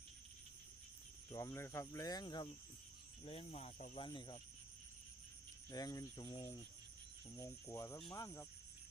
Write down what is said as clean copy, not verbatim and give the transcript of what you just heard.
ท่วมเลยครับแรงครับ แรงมากครับวันนี้ครับ แรงเป็นชั่วโมง ชั่วโมงกว่าสักมั้งครับ